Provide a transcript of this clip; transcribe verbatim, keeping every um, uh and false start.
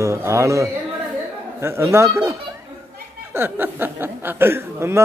ആള് എന്നാ ഒന്ന്.